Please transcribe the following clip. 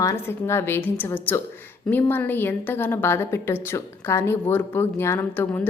మానసికంగా వేధించవచ్చు, మిమ్మల్ని ఎంతగానో బాధ పెట్టొచ్చు. కానీ ఓర్పు, జ్ఞానంతో ముందు.